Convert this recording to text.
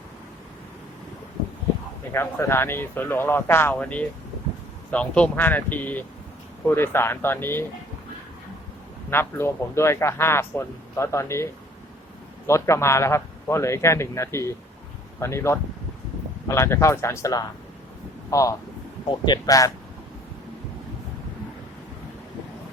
นี่ครับ สถานีสวนหลวงร9วันนี้2 ทุ่ม 5 นาที ผู้โดยสารตอนนี้ นับรวมผมด้วยก็5คนแล้วตอนนี้ รถก็มาแล้วครับเพราะเหลือแค่1 นาที ตอนนี้รถ กำลังจะเข้าชานชาลา อ้อ678